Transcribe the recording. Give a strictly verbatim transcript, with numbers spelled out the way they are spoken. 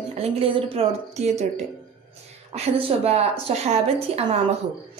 അല്ലെങ്കിൽ ഏതൊരു പ്രവൃത്തിയെ തൊട്ട്. അഹദ് സ്വബാ സ്വഹാബത്തി അമാമഹു.